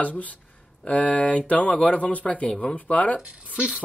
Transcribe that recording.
Rasgos. Então agora vamos para quem? Vamos para Free.